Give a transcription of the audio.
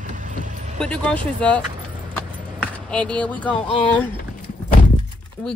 Put the groceries up, and then we